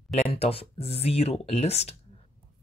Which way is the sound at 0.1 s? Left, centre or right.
Left.